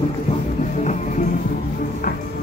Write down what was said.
(no speech)